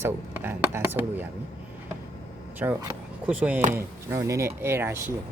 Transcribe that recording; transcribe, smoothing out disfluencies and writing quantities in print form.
ဆုပ်တန်ဆုပ်လို့ရပြီ။ကျွန်တော်ခုဆိုရင်ကျွန်တော်နည်းနည်း error ရှိတယ်။